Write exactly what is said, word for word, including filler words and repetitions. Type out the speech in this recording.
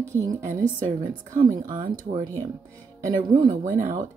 King and his servants coming on toward him. And Araunah went out.